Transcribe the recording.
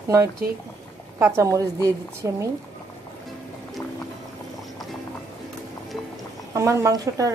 9টি কাঁচামরিচ দিয়ে দিচ্ছি আমি। আমার মাংসটা